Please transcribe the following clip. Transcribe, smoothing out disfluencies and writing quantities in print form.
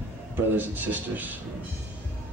Brothers and sisters.